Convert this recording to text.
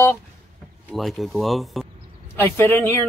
Like a glove. I fit in here.